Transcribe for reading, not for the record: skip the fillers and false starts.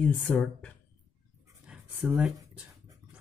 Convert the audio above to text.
Insert, select.